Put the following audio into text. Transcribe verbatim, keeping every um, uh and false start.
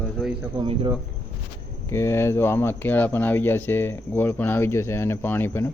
જોઈ શકો મિત્રો કે જો આમાં કેળા પણ આવી ગયા છે, ગોળ પણ આવી ગયો છે અને પાણી પણ.